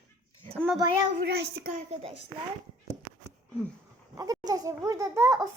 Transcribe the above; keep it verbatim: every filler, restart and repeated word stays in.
Ama bayağı uğraştık arkadaşlar. Arkadaşlar, burada da o.